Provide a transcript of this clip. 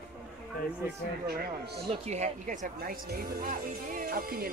We will see you around. And look, you guys have nice neighbors. We do. How can you